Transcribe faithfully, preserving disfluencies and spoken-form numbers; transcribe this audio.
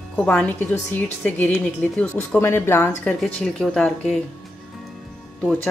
खुबानी की जो सीड से गिरी निकली थी उसको मैंने ब्लांच करके छिलके उतार के तोचा।